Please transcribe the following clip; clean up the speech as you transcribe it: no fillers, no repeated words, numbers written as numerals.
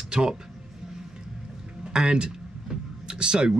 Top. And so